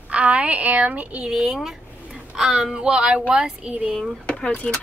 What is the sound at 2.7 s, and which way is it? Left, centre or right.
Speech, centre.